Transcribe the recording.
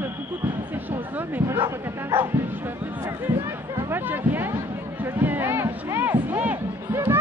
Beaucoup de ces choses-là, mais moi, je suis pas capable. Je suis un peu. Moi, je viens marcher ici.